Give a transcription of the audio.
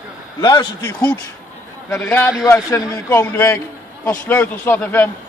Luistert u goed naar de radio-uitzending in de komende week van Sleutelstad FM.